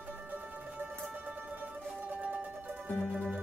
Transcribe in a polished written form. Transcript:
(no speech)